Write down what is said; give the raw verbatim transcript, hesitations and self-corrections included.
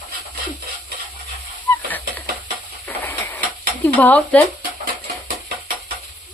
Ti bau tat.